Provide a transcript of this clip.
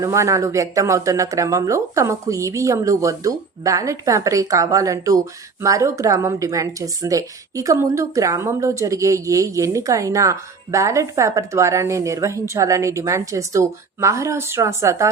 అనుమానాలు వ్యక్తమవుతున్న క్రమంలో తమకు ఈవీఎంలు వద్దు, బ్యాలెట్ పేపరే కావాలంటూ మరో గ్రామం డిమాండ్ చేసింది. ఇక ముందు గ్రామంలో జరిగే ఏ ఎన్నిక అయినా బ్యాలెట్ పేపర్ ద్వారానే నిర్వహించాలని డిమాండ్ చేస్తూ మహారాష్ట్ర.